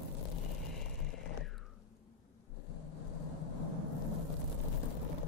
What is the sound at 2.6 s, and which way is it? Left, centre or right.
Vehicle, left.